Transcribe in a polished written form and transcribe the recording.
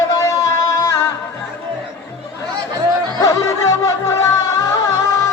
बाया. गौरी देव.